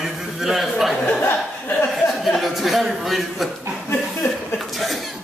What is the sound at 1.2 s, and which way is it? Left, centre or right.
Speech, left.